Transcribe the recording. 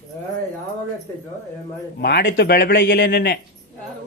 ಯಾವಾಗ ಎಷ್ಟಾಯ್ತು? ಮಾಡಿತ್ತು ಬೆಳಗ್ಗೆಲೆ ನಿನ್ನೆ.